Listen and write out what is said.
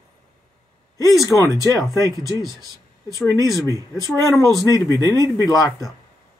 He's going to jail. Thank you, Jesus. That's where he needs to be. That's where animals need to be. They need to be locked up.